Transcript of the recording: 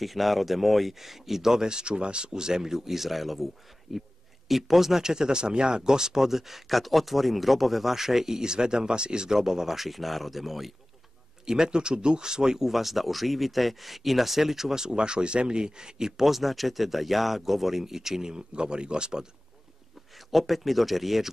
Narode moj, i dovest ću vas u zemlju Izraelovu. I poznat ćete da sam ja Gospod, kad otvorim grobove vaše i izvedem vas iz grobova vaših, narode moj. I metnut ću duh svoj u vas da oživite i naselit ću vas u vašoj zemlji i poznat ćete da ja govorim i činim, govori Gospod. Opet mi dođe riječ.